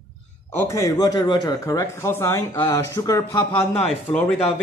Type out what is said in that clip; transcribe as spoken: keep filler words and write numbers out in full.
Okay, Roger, Roger. Correct call sign. Uh, Sugar Papa nine, Florida.